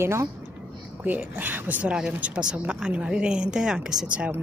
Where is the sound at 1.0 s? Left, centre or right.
Right.